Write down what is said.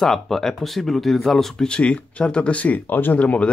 WhatsApp è possibile utilizzarlo su PC? Certo che sì, oggi andremo a vedere.